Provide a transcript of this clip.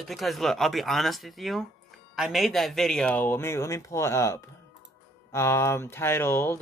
Because look, I'll be honest with you, I made that video, let me pull it up. Titled.